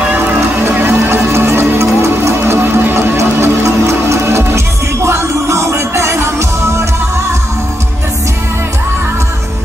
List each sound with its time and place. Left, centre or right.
0.7 s music: right